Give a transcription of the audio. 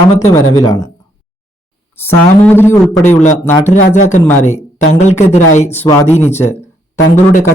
രണ്ടാമത്തെ വരവിലാണ്. സാമൂതിരി ഉൾപ്പെടെയുള്ള നാട്ടുരാജാക്കന്മാരെ തങ്ങൾക്കെതിരായി സ്വാധീനിച്ച് തങ്ങളുടെ